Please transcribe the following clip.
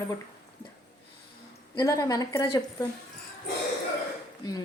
ఇలా రా, వెనక్కి రా, చెప్తాను.